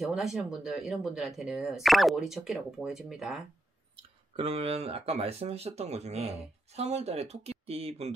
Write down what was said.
재혼하시는 분들 이런 분들한테는 4, 5월이 적기라고 보여집니다. 그러면 아까 말씀하셨던 것 중에 3월달에 토끼띠 분들.